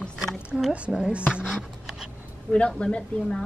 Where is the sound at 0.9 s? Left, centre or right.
Right.